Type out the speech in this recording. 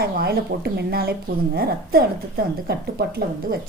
வாயில் போட்டு மென்னாலே போதுங்க, ரத்த அழுத்தத்தை வந்து கட்டுப்பாட்டில் வந்து வச்சு.